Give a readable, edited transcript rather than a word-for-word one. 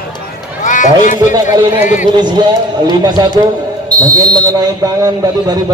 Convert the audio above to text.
Poin pindah kali ini untuk Felicia 5-1. Mungkin mengenai tangan tadi dari.